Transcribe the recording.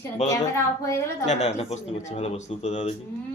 বলো তো। Camera off হয়ে গেলে না না না, প্রশ্ন করছি, ভালো প্রশ্ন, উত্তর দাও দেখি।